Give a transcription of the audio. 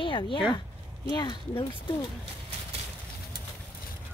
Yeah. Here? Yeah, those two.